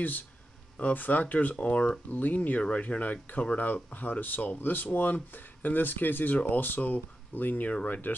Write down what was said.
These factors are linear right here, and I covered out how to solve this one. In this case, these are also linear right there.